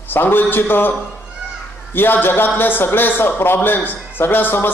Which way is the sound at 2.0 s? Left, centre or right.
Left.